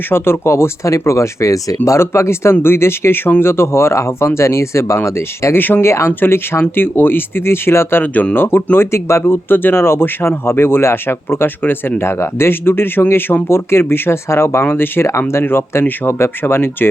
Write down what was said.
সতর্ক অবস্থানই প্রকাশ পেয়েছে। ভারত পাকিস্তান দুই দেশকে সংযত হওয়ার আহ্বান জানিয়েছে বাংলাদেশ। একই সঙ্গে আঞ্চলিক শান্তি ও স্থিতিশীলতার জন্য কূটনৈতিকভাবে উত্তেজনার অবসান হবে বলে আশা প্রকাশ করেছেন ঢাকা। দেশ দুটির সঙ্গে সম্পর্কের বিষয় ছাড়াও বাংলাদেশের আমদানি রপ্তানি সহ ব্যবসা বাণিজ্য।